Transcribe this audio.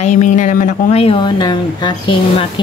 Timing na naman ako ngayon ng aking makina.